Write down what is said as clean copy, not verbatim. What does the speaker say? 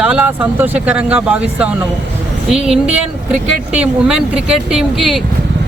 చాలా సంతోషకరంగా భావిస్తూ ఉన్నాము. ఈ Indian cricket team, women cricket టీంకి.